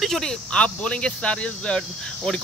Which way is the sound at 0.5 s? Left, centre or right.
Left.